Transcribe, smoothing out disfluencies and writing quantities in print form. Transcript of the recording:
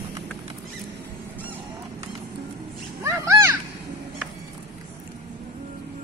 Mama.